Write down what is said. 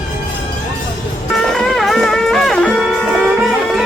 (no speech)